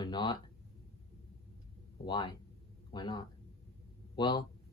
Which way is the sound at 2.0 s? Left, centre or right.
Centre.